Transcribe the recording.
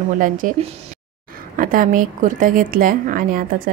मुलांचे. आता आम्ही एक कुर्ता घेतला आहे आणि आता.